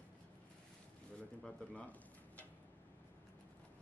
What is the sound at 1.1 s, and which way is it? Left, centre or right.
Speech, centre.